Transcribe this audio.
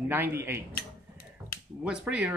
98. What's pretty